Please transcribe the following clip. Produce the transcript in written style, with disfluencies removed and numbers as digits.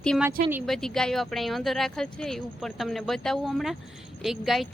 તેમાં છે ને એ બધી ગાયો આપણે અહીં અંદર રાખેલ છે, એ ઉપર તમને બતાવું હમણાં. એક ગાય.